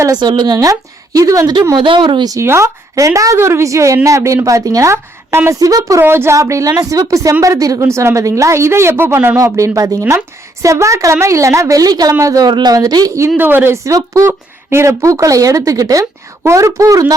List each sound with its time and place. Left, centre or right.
0.2 s speech: right
1.7 s speech: right
2.4 s a woman's voice: right
3.3 s a woman's voice: right
6.0 s speech: right
6.3 s a woman's voice: right
7.8 s speech: right
9.4 s a woman's voice: right
12.7 s speech: right
13.3 s speech: right
13.7 s a woman's voice: right
14.3 s a woman's voice: right